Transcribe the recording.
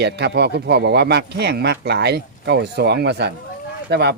ยดครับเพราะว่าคุณพ่อบอกว่ามักแห้งมักหลาย92ว่าสั่นแต่ว่า